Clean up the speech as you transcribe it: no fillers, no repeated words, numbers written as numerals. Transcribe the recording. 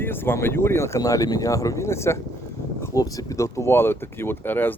З вами Юрій на каналі Мініагро Вінниця. Хлопці підготували такий от РС.